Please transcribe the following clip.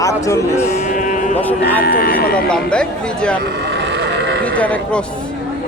48। দর্শক, 48,000 দাম দেয় ফ্রিজিয়ানের ক্রস।